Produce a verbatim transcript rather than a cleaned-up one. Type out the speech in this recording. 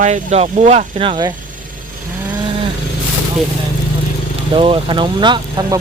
ไปดอกบัวพี่น้องเอ้ย อ่าโอเค โดยขนมเนาะทั้งบ